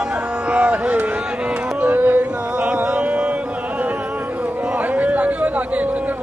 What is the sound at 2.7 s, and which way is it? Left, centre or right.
Mantra, right.